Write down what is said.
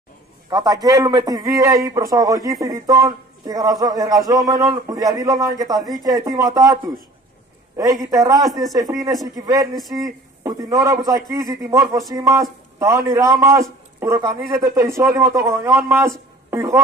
Καταγγέλλουμε τη βίαιη προσαγωγή φοιτητών και εργαζόμενων που διαδήλωναν για τα δίκαια αιτήματά τους. Έχει τεράστιες ευθύνες η κυβέρνηση που την ώρα που τσακίζει τη μόρφωσή μας, τα όνειρά μας, που ροκανίζεται το εισόδημα των γονιών μας, που η χώρα